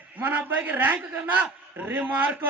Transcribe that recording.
మన అబ్బాయికి ర్యాంక్ కన్నా రిమార్క్.